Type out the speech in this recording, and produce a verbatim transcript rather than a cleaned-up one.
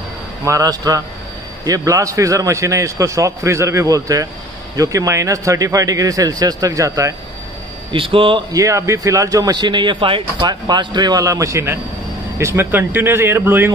महाराष्ट्र। ये blast freezer machine है, इसको शॉक फ्रीजर भी बोलते हैं, जो कि minus thirty five degree Celsius तक जाता है। इसको ये अभी फिलहाल जो मशीन है ये फाइव पाँच ट्रे वाला मशीन है। इसमें continuous air blowing.